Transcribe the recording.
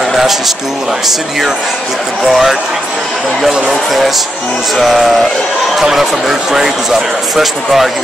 International School, and I'm sitting here with the guard, Daniela Lopez, who's coming up from the eighth grade, who's a freshman guard here.